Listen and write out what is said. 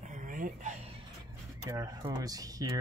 All right, got our hose here.